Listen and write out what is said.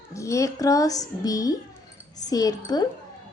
A cross B சேர்ப்பு.